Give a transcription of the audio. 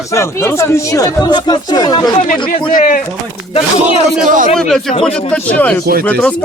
Прописан в незаконно построенном доме без Ко мне домой, блядь, и ходят, качают. Блядь.